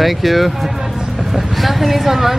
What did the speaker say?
Thank you. Nothing is online.